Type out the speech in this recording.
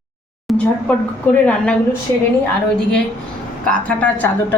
ঝটপট করে রান্নাগুলো সেরে নিই, আর ওইদিকে কাঁথাটা চাদরটা।